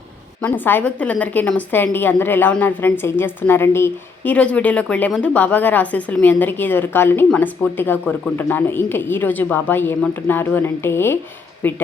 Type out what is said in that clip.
మన సాయి భక్తులందరికీ నమస్తే అండి. అందరూ ఎలా ఉన్నారు ఫ్రెండ్స్? ఏం చేస్తున్నారండి? ఈరోజు వీడియోలోకి వెళ్లే ముందు బాబాగారు ఆశీస్సులు మీ అందరికీ దొరకాలని మనస్ఫూర్తిగా కోరుకుంటున్నాను. ఇంకా ఈరోజు బాబా ఏమంటున్నారు అని అంటే, బిడ్డ.